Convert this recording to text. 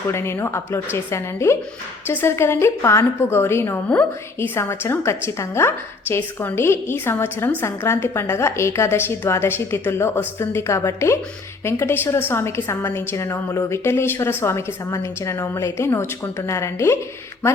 కూడా నేను అప్లోడ్ చేశానండి. చూసారు కదండి, పానుపు గౌరీ నోము ఈ సంవత్సరం ఖచ్చితంగా చేసుకోండి. ఈ సంవత్సరం సంక్రాంతి పండగ ఏకాదశి ద్వాదశి తిథుల్లో వస్తుంది కాబట్టి వెంకటేశ్వర స్వామికి సంబంధించిన నోములు, విఠలేశ్వర స్వామికి సంబంధించిన నోములు అయితే నోచుకుంటున్నారండి. మరి.